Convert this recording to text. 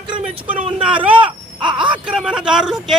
ఆక్రమించుకుని ఉన్నారో ఆ ఆక్రమణదారులకే.